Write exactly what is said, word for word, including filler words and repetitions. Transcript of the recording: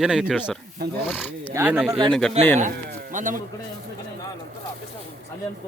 ಏನಾಗೈತೆ ಹೇಳಿ ಸರ್, ಏನು ಏನು ಘಟನೆ ಏನು?